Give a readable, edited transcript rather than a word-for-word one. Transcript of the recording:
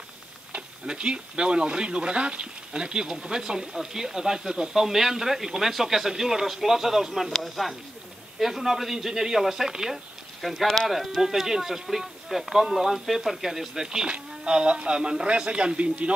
En aquí veuen el riu Llobregat, en aquí, com comença, aquí a baix de tot, fa un meandre i comença el que se'n diu la resclosa dels Manresans. És una obra d'enginyeria a la sèquia, que encara ara molta gent s'explica com la van fer, perquè des d'aquí a Manresa hi han 29